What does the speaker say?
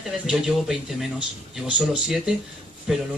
Yo llevo 20 menos, llevo solo 7, pero lo